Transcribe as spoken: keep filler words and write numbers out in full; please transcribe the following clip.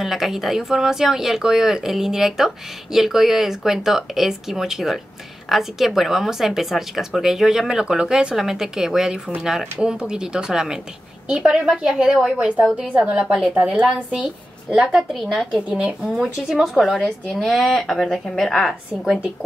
En la cajita de información y el código, el indirecto y el código de descuento es Kimochidol. Así que bueno, vamos a empezar, chicas, porque yo ya me lo coloqué, solamente que voy a difuminar un poquitito solamente. Y para el maquillaje de hoy voy a estar utilizando la paleta de Lancy, la Catrina, que tiene muchísimos colores. Tiene, a ver, dejen ver, ah, cincuenta y cuatro.